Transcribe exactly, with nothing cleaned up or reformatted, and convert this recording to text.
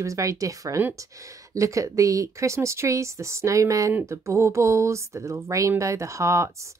Was very different. Look at the Christmas trees, the snowmen, the baubles, the little rainbow, the hearts.